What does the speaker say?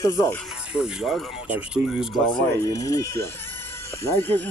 Сказал, что я Так ты не давай ему все. Знаешь, как